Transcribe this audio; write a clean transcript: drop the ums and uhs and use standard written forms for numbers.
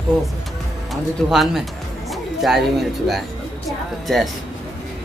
ओ आंधी तूफान में चाय भी मिल चुका है, तो चेस।